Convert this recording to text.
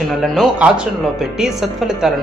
ఆచరణలో పెట్టి సత్ఫలితాలను.